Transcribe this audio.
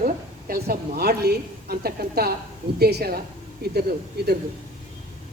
ಕೆಲಸ ಮಾಡಲಿ ಅಂತಕ್ಕಂಥ ಉದ್ದೇಶ ಇದರದ್ದು.